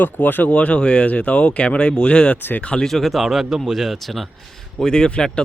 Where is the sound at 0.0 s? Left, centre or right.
Left.